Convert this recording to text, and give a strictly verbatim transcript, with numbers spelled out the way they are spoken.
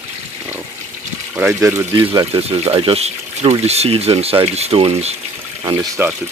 Now, what I did with these lettuces, I just threw the seeds inside the stones and they started.